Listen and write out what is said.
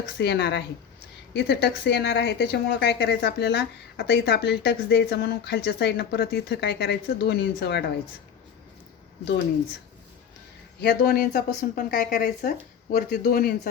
Tux येणार आहे, इथं टक्स येणार आहे. त्याच्यामुळं काय करायचं आपल्याला, आता इथं आपल्याला टक्स द्यायचं म्हणून खालच्या साईडनं परत इथं काय करायचं, 2 इंच वाढवायचं, 2 इंच. ह्या 2 इंचापासून पण काय करायचं, वरती 2 इंच.